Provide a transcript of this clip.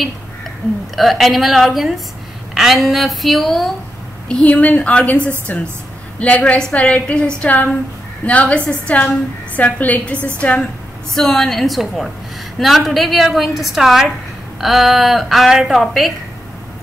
Animal organs and a few human organ systems like respiratory system, nervous system, circulatory system, so on and so forth. Now today we are going to start our topic.